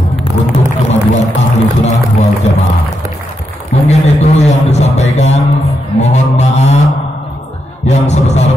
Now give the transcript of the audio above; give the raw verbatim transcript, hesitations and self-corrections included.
Untuk kemajuan Ahli Sunnah wal Jamaah. Mungkin itu yang disampaikan, mohon maaf yang sebesar.